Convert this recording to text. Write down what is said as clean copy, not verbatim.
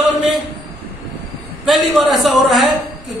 में पहली बार ऐसा हो रहा है कि।